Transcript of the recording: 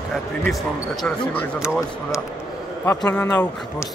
Eto, i mi smo večeras imali zadovoljstvo da Paklena nauka.